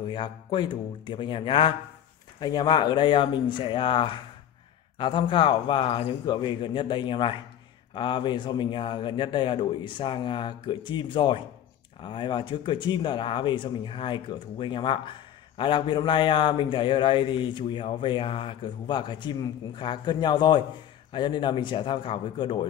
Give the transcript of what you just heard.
Tới quay thủ tiếp anh em nhá. Anh em ạ, ở đây mình sẽ tham khảo và những cửa về gần nhất đây anh em này. Về sau mình gần nhất đây là đổi sang cửa chim rồi. Đấy, và trước cửa chim là đã về cho mình hai cửa thú anh em ạ. Đặc biệt hôm nay mình thấy ở đây thì chủ yếu về cửa thú và cả chim cũng khá cân nhau thôi. Cho nên là mình sẽ tham khảo với cửa đổi.